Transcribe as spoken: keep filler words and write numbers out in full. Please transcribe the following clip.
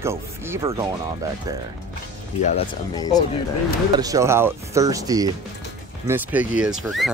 Fever going on back there. Yeah, that's amazing. Oh, dude, right there. Got to show how thirsty Miss Piggy is for